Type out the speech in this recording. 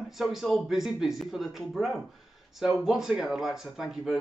So it's all busy, busy for little bro. So once again, I'd like to thank you very